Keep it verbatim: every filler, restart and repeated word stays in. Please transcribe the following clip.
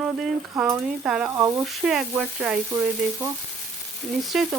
দিন খাওনি তারা অবশ্যই একবার ট্রাই করে দেখো, নিশ্চয়ই।